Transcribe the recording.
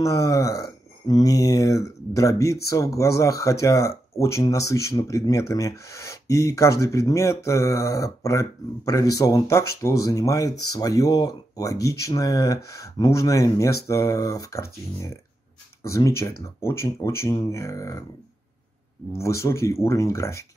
Не дробится в глазах, хотя очень насыщена предметами. И каждый предмет прорисован так, что занимает свое логичное, нужное место в картине. Замечательно. Очень-очень высокий уровень графики.